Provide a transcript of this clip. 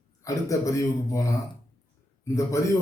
அடுத்த பதிவுக்கு போகலாம். இந்த பதிவு.